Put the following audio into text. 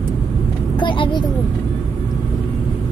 Kod Abidu.